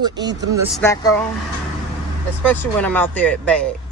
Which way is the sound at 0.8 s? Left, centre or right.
Centre.